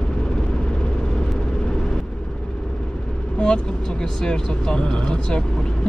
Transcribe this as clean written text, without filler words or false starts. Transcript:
Otkud tu ga sēž to tam, to cepuri?